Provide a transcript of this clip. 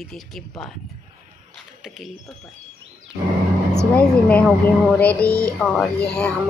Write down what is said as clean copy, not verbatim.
देर के बाद, तब तक के लिए bye bye. So guys, मैं हो गई हूँ रेडी और ये है हम।